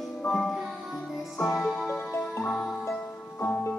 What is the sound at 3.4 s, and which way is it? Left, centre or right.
Music, left.